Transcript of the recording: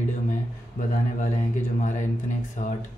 Video में बताने वाले हैं कि जो हमारा इन्फिनिक्स हॉट।